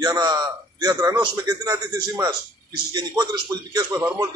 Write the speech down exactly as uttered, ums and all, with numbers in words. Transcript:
Για να διατρανώσουμε και την αντίθεσή μας και στις γενικότερες πολιτικές που εφαρμόζονται.